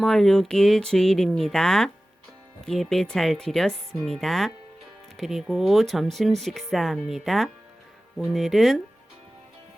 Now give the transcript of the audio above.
3월 6일 주일입니다. 예배 잘 드렸습니다. 그리고 점심 식사합니다. 오늘은